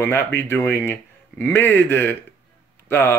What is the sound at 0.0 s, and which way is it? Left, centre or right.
Speech, left.